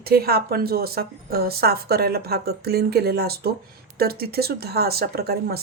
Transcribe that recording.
इथे हा आपण जो असा साफ करायला भाग क्लीन केलेला असतो, तर तिथे सुद्धा हा अशा प्रकारे.